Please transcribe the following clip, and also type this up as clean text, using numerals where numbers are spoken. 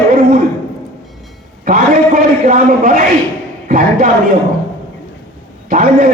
ஒரு ஊர் கடைக்கோடி கிராமம் வரை கஞ்சா விநியோகம். தலைமை.